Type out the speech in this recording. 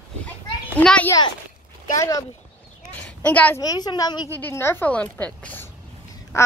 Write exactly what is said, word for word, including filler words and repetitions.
Not yet. Guys, I'll be... And guys, maybe sometime we could do Nerf Olympics.